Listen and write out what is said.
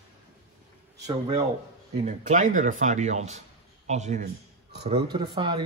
Zowel in een kleinere variant als in een grotere variant.